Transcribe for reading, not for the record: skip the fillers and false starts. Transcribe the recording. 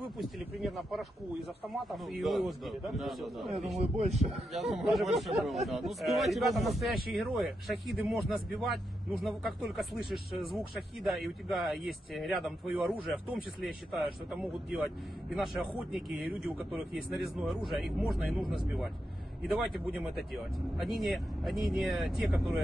Выпустили примерно порошку из автоматов, и Ну, да, вы его сбили, да? Да. Всё. Я думаю, больше. Я думаю, больше было, да. Ну, сбивать его Ребята можно. Настоящие герои. Шахиды можно сбивать. Нужно, как только слышишь звук шахида, и у тебя есть рядом твое оружие, в том числе я считаю, что это могут делать и наши охотники, и люди, у которых есть нарезное оружие, их можно и нужно сбивать. И давайте будем это делать. Они не те, которые